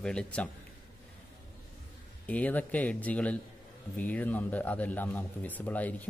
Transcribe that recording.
വെളിച്ചം ഏതൊക്കെ എഡ്ജുകളിൽ വീഴുന്നുണ്ട് അതെല്ലാം നമുക്ക് വിസിബിളായിരിക്കും.